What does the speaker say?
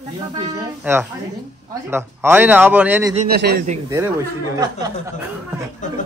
ल होइन, अब एनिथिङ एनिथिङ धेरै भइसक्यो।